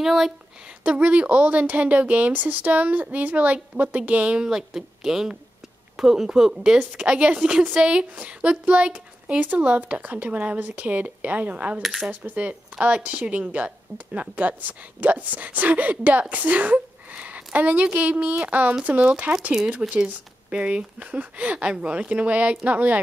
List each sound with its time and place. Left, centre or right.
0.0 s speech: centre
0.8 s speech: centre
11.8 s speech: centre
12.1 s speech: centre